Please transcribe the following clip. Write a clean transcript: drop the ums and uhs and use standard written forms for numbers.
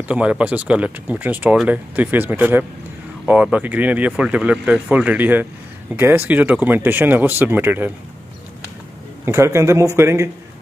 तो हमारे पास इसका electric meter installed है, 3 फेज़ मीटर है और बाकी green area full developed है, फुल रेडी है। गैस की जो डॉक्यूमेंटेशन है वो सबमिटेड है। घर के अंदर मूव करेंगे।